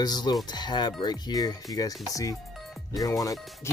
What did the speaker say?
There's this little tab right here, if you guys can see. You're gonna want to